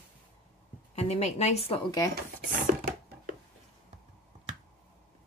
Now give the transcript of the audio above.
And they make nice little gifts.